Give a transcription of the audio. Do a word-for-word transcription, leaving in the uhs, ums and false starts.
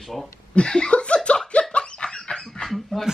He wasn't talking.